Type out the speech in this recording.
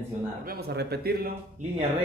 Volvemos a repetirlo, línea recta.